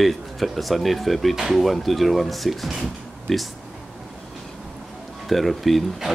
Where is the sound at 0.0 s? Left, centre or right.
Centre.